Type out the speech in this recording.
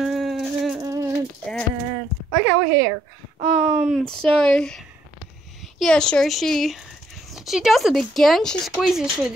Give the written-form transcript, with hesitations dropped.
And okay, we're here. So yeah, so she does it again. She squeezes through.